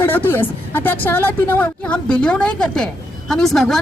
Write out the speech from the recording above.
घडवतीयस. आणि त्या क्षणाला तिनं की हम बिलीव नहीं करते, हम इस भगवान.